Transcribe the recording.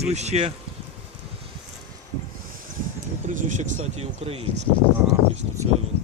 Прізвище. Ну, прізвище, кстати, українське. Ага. Написано, це він.